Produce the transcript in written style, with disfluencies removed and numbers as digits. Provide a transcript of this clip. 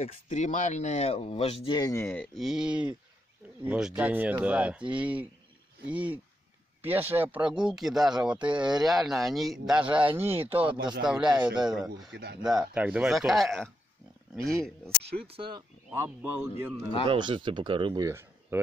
Экстремальное вождение и, вождение, как сказать, да. И пешие прогулки даже, вот реально, они, даже они то доставляют это. Прогулки, да. Да. Так, давай тост. И Шица обалденно. Пока ушица, ты пока рыбу ешь.